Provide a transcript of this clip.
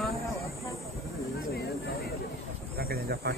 让给人家发。